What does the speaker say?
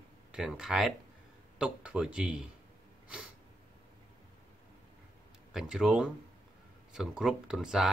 ទ្រាំងខេត្តទុកធ្វើជីកញ្ជ្រោងសង្គ្រប់ទន្សា។